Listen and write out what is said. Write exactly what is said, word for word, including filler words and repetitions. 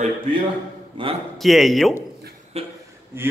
Caipira, né? Que é eu. E